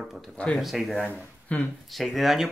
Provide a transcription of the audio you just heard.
Te puede hacer 6 de daño. 6 de daño.